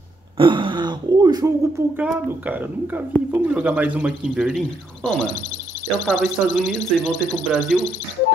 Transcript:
Ô, jogo bugado, cara. Nunca vi. Vamos jogar mais uma aqui em Berlim? Ô, mano, eu tava nos Estados Unidos e voltei pro Brasil.